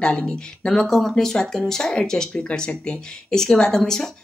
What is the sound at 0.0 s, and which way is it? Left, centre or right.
Speech, left.